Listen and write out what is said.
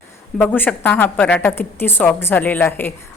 बघू शकता, हा पराठा किती सॉफ्ट झालेला आहे.